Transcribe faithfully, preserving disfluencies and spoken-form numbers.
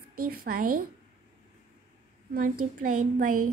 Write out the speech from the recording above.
Fifty-five multiplied by.